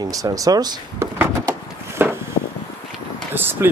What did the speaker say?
Sensors. Split.